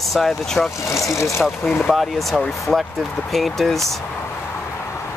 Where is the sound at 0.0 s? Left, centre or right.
Centre.